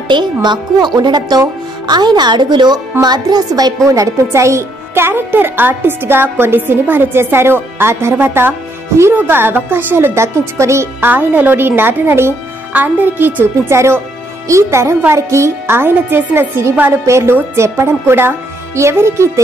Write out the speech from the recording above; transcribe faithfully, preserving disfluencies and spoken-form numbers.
అంటే మక్కువ ఉండడంతో ఆయన అడుగులు మద్రాసు వైపు నడిపించాయి. క్యారెక్టర్ ఆర్టిస్ట్ గా కొన్ని సినిమాలు చేశారు. ఆ తర్వాత హీరోగా అవకాశాలు దక్కించుకుని ఆయనలోని నటనని అందరికీ చూపించారు. ఈ తరం వారికి ఆయన చేసిన సినిమాలు పేర్లు చెప్పడం కూడా ఎవరికీ.